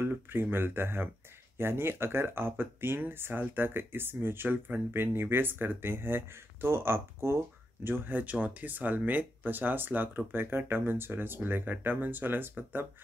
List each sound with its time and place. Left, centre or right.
0.0 s speech: right